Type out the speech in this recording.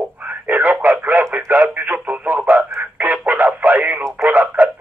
Eloko ya grave eza, biso tozoloba te mpo na Fayulu, mpo na.